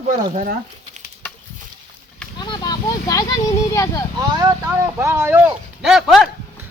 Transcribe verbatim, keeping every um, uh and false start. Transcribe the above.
બરાબર સર. આમાં બાપો જાય છે ને, ઈ નહીં રહ્યા છે. આયો તારો ભા આયો, લે ભર.